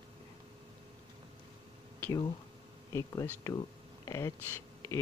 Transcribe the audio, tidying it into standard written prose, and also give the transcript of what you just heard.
Q equals to H.